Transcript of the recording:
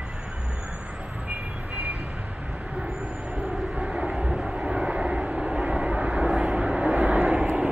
(no speech)